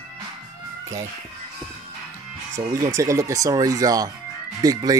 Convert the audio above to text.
Okay. So we're gonna take a look at some of these big blade.